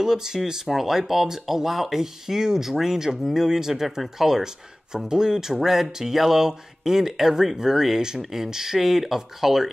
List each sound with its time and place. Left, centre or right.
0.0 s speech: centre